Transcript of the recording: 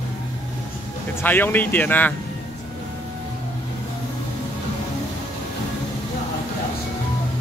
你踩用力一点啊！